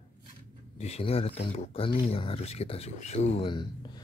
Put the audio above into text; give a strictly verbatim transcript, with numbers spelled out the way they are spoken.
Di sini ada tumpukan nih yang harus kita susun.